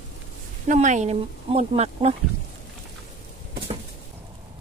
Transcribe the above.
หน่อไม้นี่มดมักเนาะ